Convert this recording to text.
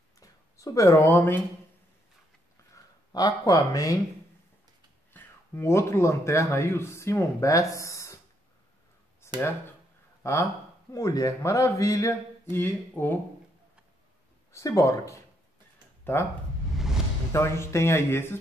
Super-Homem, Aquaman, um outro lanterna aí, o Simon Baz, certo? A Mulher Maravilha e o Cyborg, tá? Então a gente tem aí esses.